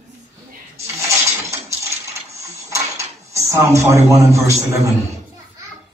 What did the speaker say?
Psalm 41 and verse 11.